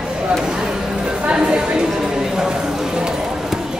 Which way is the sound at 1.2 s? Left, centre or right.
Right.